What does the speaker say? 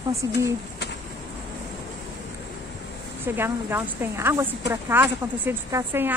Conseguir chegar num lugar onde tem água, se por acaso acontecer de ficar sem